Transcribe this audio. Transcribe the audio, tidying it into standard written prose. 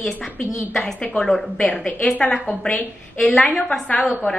Y estas piñitas, este color verde. Estas las compré el año pasado, corazón.